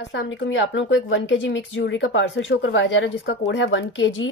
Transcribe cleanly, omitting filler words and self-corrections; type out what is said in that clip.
अस्सलाम वालेकुम। ये आप लोगों को एक 1 kg mix jewellery का पार्सल शो करवाया जा रहा है जिसका कोड है 1 kg।